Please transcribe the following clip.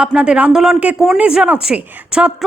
আপনাদের আন্দোলনকে কুর্নিশ জানাচ্ছি। ছাত্র।